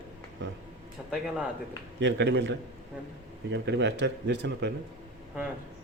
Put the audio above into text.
ಹಾಂ. ಛತ್ತಾಗೆಲ್ಲ ಆತಿತ್ತು. ಏನು ಕಡಿಮೆ ಇಲ್ಲ ರೀ? ಏನು? ಈಗೇನು ಕಡಿಮೆ ಅಷ್ಟೇ ರೀ, 150 ರೂಪಾಯಿ. ಹಾಂ.